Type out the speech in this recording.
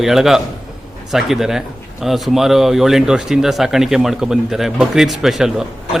ಎಳಗ ಸಾಕಿದ್ದಾರೆ. ಸುಮಾರು 7-8 ವರ್ಷದಿಂದ ಸಾಕಾಣಿಕೆ ಮಾಡ್ಕೊ ಬಂದಿದ್ದಾರೆ. ಬಕ್ರೀದ್ ಸ್ಪೆಷಲ್ಲು.